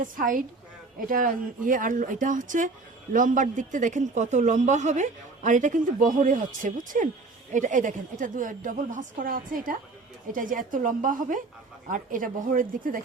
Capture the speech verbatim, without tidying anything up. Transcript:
Side এটা ইয়ে, আর এটা হচ্ছে লম্বার দিকতে দেখেন কত লম্বা হবে। আর এটা কিন্তু বহরে হচ্ছে, বুঝছেন? এটা এই দেখেন, এটা ডবল ভাঁজ করা আছে। এটা এটা যে এত লম্বা হবে। আর এটা বহরের দিকতে দেখেন।